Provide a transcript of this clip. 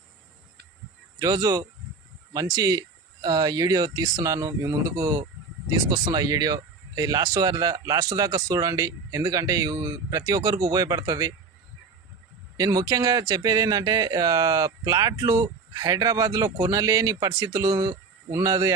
ఈరోజు మంచి వీడియో తీస్తున్నాను, మీ ముందుకు తీసుకొస్తున్న వీడియో. ఈ లాస్ట్ దాకా చూడండి, ఎందుకంటే ప్రతి ఒక్కరికి ఉపయోగపడుతుంది. నేను ముఖ్యంగా చెప్పేది ఏంటంటే, ప్లాట్లు హైదరాబాద్లో కొనలేని పరిస్థితులు ఉన్నది.